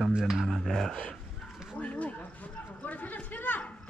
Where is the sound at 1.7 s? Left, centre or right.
Left.